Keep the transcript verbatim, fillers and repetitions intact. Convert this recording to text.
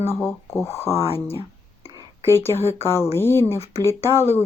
Кохання. Кетяги калини вплітали у